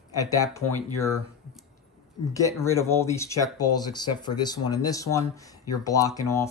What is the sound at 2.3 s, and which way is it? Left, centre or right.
Speech, centre.